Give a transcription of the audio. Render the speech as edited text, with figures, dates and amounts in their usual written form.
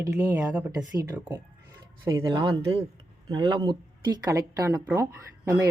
செடியிலையும் ஏகப்பட்ட சீட் இருக்கும். ஸோ இதெல்லாம் வந்து நல்லா முத்தி கலெக்ட் ஆன அப்புறம் நம்ம.